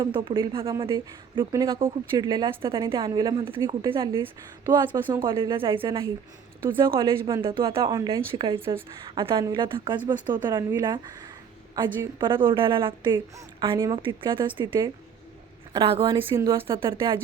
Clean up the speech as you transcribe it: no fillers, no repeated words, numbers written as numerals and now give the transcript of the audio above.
तो पुढील भागामध्ये रुक्मिणी काकू खूप चिडलेल्या असतात आणि ते अन्वीला म्हणतात की कुठे चाललीस तू? आजपासून कॉलेजला जायचं नाही, तुझं कॉलेज बंद, तू आता ऑनलाईन शिकायचंस. आता अन्वीला धक्काच बसतो. तर अन्वीला आजी परत ओरडायला लागते आणि मग तितक्यातच तिथे राघव आणि सिंधू असतात. तर ते आजी.